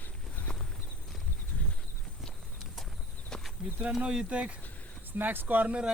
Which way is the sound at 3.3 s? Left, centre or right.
Centre.